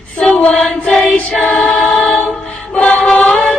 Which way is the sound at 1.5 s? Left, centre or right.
Left.